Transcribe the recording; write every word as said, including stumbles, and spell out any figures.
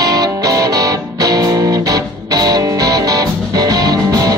(no speech)